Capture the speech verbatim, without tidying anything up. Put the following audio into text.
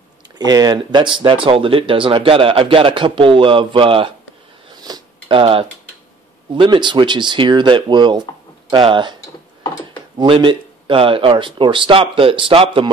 And that's that's all that it does. And I've got a I've got a couple of uh, uh, limit switches here that will uh, limit uh, or or stop the stop the